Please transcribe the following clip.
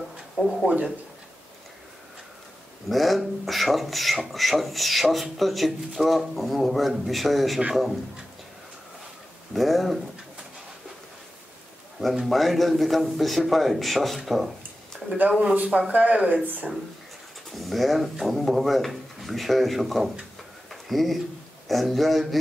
Уходят. Then sastha chitta anubhavet visaya sukham. Then when mind has become pacified, sastha, Когда ум успокаивается, then anubhavet visaya sukham, he enjoys the